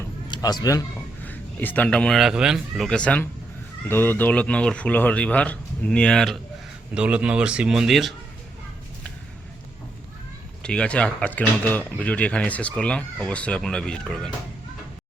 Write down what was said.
আসবেন। স্থানটা মনে রাখবেন, location দৌলতনগর Phulhar river, near দৌলতনগর Shiva মন্দির। ঠিক আছে, আজকের মতো ভিডিওটি এখানে শেষ করলাম। অবশ্যই আপনারা ভিজিট করবেন।